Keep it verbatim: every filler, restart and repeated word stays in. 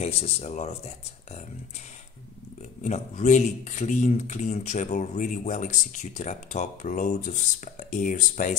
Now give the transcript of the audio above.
A lot of that. Um, you know, really clean, clean treble, really well executed up top, loads of sp- air space.